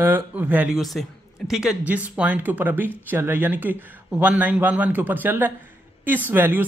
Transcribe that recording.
Value से, ठीक है, जिस पॉइंट के ऊपर अभी चल रहा है, यानी कि 1911 के ऊपर चल रहा है, इस वैल्यू।